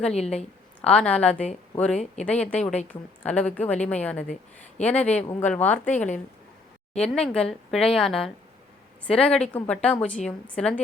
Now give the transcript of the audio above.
இல்லை, ஆனால் அது ஒரு இதயத்தை உடைக்கும் அளவுக்கு வலிமையானது. எனவே உங்கள் வார்த்தைகளில் எண்ணங்கள் பிழையானால் சிறகடிக்கும் பட்டாம்பூச்சியும் சிலந்தி.